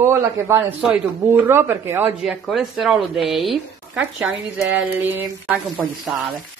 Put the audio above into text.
Cipolla che va nel solito burro perché oggi è colesterolo day. Cacciamo i piselli, anche un po' di sale.